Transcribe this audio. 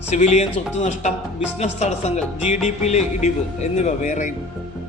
Civilian സ്വത്ത് നഷ്ടം, business തടസ്സങ്ങൾ, GDPയിലെ ഇടിവ് എന്നിവ വേറെയും.